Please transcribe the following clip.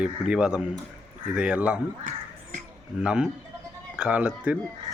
பிடிவாதமும் இதையெல்லாம் நம் காலத்தில்.